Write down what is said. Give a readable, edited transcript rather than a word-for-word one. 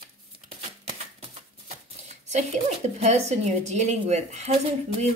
So I feel like the person you're dealing with hasn't really